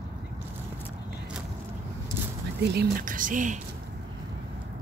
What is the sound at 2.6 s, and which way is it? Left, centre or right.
Speech, right.